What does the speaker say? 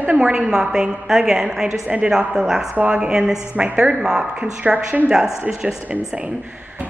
The morning mopping again. I just ended off the last vlog and this is my third mop. Construction dust is just insane.